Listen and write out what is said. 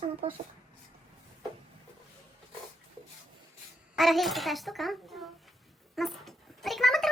На пошук. Аерогриль такая штука. У нас реклама.